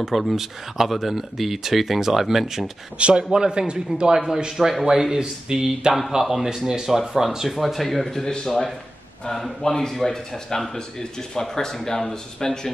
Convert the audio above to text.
Problems other than the two things I've mentioned. So one of the things we can diagnose straight away is the damper on this near side front. So if I take you over to this side, one easy way to test dampers is just by pressing down the suspension.